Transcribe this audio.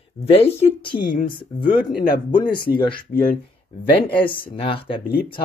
Welche Teams würden in der Bundesliga spielen, wenn es nach der Beliebtheit